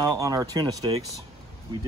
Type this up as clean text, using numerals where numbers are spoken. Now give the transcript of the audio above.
Now on our tuna steaks, we